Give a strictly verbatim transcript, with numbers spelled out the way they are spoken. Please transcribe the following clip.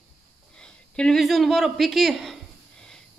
Televizyon var. Peki.